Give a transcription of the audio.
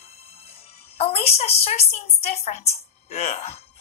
Alicia sure seems different. Yeah.